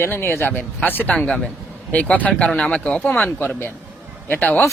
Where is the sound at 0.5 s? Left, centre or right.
Left.